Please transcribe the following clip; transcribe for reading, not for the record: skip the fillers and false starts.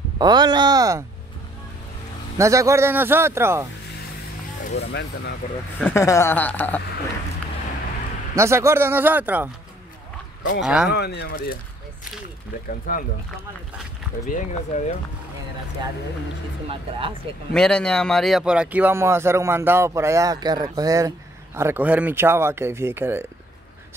Hola. ¿No se acuerda de nosotros? Seguramente no me acuerdo. ¿No se acuerda de nosotros? ¿Cómo que no, niña María? Pues sí. Descansando. ¿Cómo le va? Pues bien, gracias a Dios. Bien, gracias a Dios y muchísimas gracias. Miren, niña María, por aquí vamos a hacer un mandado por allá, que a recoger mi chava, que.